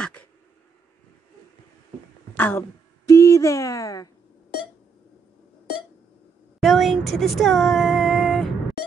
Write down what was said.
I'll be there. Going to the store.